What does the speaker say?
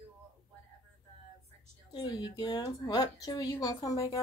There you go. What, Chewy, you gonna come back out?